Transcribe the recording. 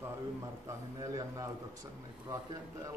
Ymmärtää, niin neljän näytöksen niin kuin rakenteella.